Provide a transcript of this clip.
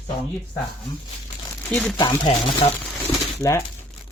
2 23 23 แผงนะครับ และ